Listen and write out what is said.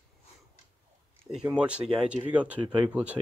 You can watch the gauge. If you've got two people, it's